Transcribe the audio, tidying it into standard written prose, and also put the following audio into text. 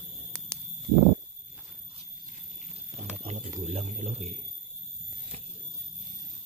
Perangkat alat bolang ya lur.